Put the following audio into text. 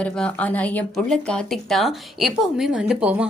வருவேன். ஆனா என் புள்ள கார்த்திக் தான் எப்பவுமே வந்து போவான்.